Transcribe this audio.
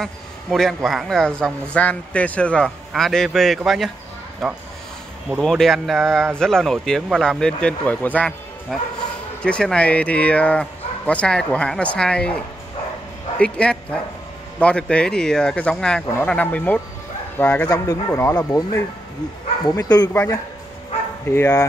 Model của hãng là dòng Giant TCR ADV các bác nhé. Đó, một model rất là nổi tiếng và làm nên tên tuổi của Gian. Đấy. Chiếc xe này thì có size của hãng là size XS. Đấy. Đo thực tế thì cái gióng ngang của nó là 51 và cái gióng đứng của nó là 40 44 các bác nhé. Thì